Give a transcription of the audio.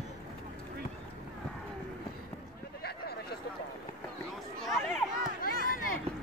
Lo sto.